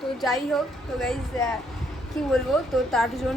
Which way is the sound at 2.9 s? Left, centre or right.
Centre.